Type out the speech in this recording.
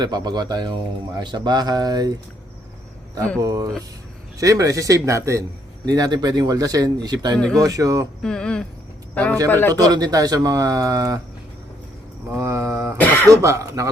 Papagawa tayong maayos sa bahay. Tapos, siyempre, si-save natin. Hindi natin pwedeng waldasin, isip tayo negosyo. Para Tapos, siyempre, mapalago. tutulong din tayo sa mga hampas lupa.